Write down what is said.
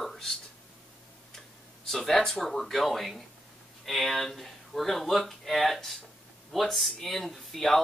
First. So that's where we're going, and we're going to look at what's in the theology.